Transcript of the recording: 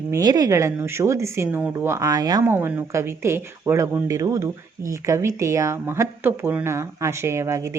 ಮೇರೆಗಳನ್ನು ಶೋಧಿಸಿ ನೋಡುವ ಆಯಾಮವನ್ನು ಕವಿತೆ ಒಳಗೊಂಡಿರುವುದು ಈ ಕವಿತೆಯ ಮಹತ್ವಪೂರ್ಣ ಆಶಯವಾಗಿದೆ.